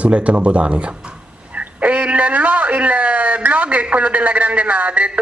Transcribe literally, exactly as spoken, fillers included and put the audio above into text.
Sull'etnobotanica. Il, il blog è quello della Grande Madre.